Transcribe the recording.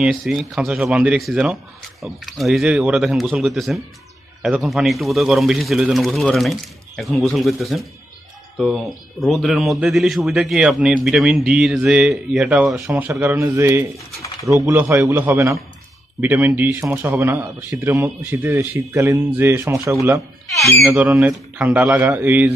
এসেছি, খাঁচা সব বাঁধিয়ে রেখেছি যেন। এই যে ওরা দেখেন গোসল করতেছেন, এতক্ষণ পানি একটু বোধহয় গরম বেশি ছিল, এই জন্য গোসল করে নাই, এখন গোসল করতেছেন। তো রোদ্রের মধ্যে দিলে সুবিধা কি, আপনি ভিটামিন ডির যে ইয়েটা সমস্যার কারণে যে রোগগুলো হয় ওগুলো হবে না, ভিটামিন ডি সমস্যা হবে না। আর শীতকালীন যে সমস্যাগুলো, বিভিন্ন ধরনের ঠান্ডা লাগা, এই।